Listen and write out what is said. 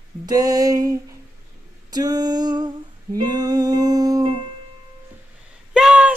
Day to you. Yes.